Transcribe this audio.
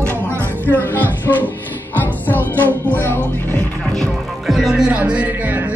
Pure Costco. I don't sell dope, boy, I only make. Soy la mera verga.